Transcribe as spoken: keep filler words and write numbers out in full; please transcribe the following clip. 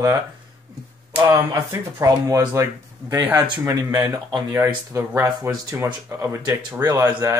That. Um, I think the problem was, like, they had too many men on the ice. The ref was too much of a dick to realize that.